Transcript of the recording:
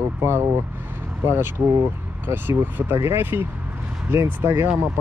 Парочку красивых фотографий для Инстаграма.